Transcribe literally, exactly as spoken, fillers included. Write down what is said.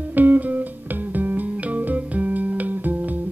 (no speech)